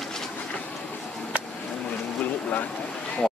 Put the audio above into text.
ហ្នឹងវិលមុខឡើយ។